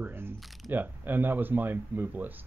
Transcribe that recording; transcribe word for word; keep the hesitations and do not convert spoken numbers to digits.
And Yeah, and that was my move list.